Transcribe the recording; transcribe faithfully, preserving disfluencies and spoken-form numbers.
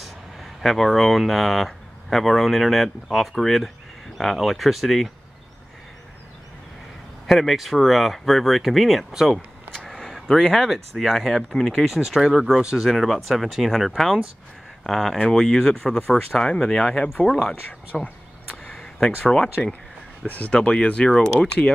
Have our own, uh, have our own internet, off-grid, uh, electricity, and it makes for uh, very, very convenient. So there you have it. The iHab Communications trailer grosses in at about seventeen hundred pounds, uh, and we'll use it for the first time in the iHab four launch. So thanks for watching. This is W zero O T M.